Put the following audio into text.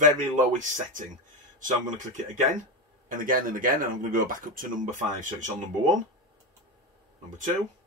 Very lowest setting. So I'm going to click it again and again and again, and I'm going to go back up to number 5. So it's on number 1, number 2,